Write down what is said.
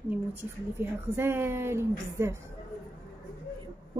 Les motifs اللي فيها غزالين بزاف.